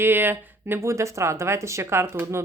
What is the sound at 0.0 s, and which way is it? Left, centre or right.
Speech, right.